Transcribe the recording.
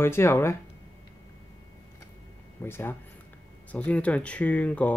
去之後咧，唔好意思啊，首先將佢穿過。